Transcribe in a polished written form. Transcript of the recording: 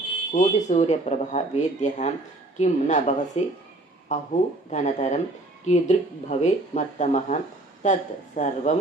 కోటిసూర్యప్రభ వేద్యః కిం న భవసి అహో ఘనతరం కీదృగ్ భవేత్ మత్తమః తత్ సర్వం.